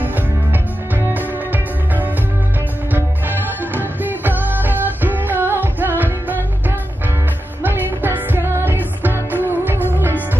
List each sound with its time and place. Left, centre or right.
0.0 s music: right
7.6 s music: right